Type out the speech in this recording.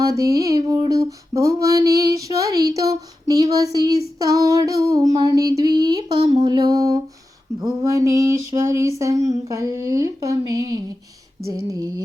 దేవుడు భువనేశ్వరితో నివసిస్తాడు మణిద్వీపములో. భువనేశ్వరి సంకల్పమే. జని.